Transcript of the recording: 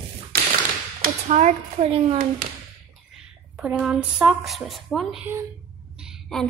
It's hard putting on socks with one hand and